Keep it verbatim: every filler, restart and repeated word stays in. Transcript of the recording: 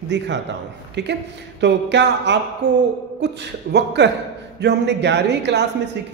दिखाता हूँ, ठीक है। तो क्या आपको कुछ वक्र जो हमने ग्यारहवीं क्लास में सीखे।